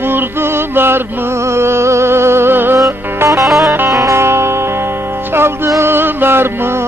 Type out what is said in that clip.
Vurdular mı? Çaldılar mı?